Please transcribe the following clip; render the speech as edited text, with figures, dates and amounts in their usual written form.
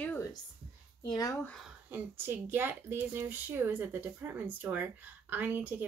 Shoes, you know, and to get these new shoes at the department store, I need to give